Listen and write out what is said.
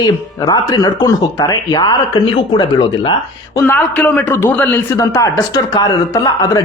ರಾತ್ರಿ ನಡ್ಕೊಂಡು ಹೋಗ್ತಾರೆ, ಯಾರ ಕಣ್ಣಿಗೂ ಕೂಡ ಬೀಳೋದಿಲ್ಲ. ಒಂದು 4 ಕಿಲೋಮೀಟರ್ ದೂರದಲ್ಲಿ ನಿಲ್ಲಿಸಿದಂತಹ ಡಸ್ಟರ್ ಕಾರ್ ಇರುತ್ತಲ್ಲ, ಅದರ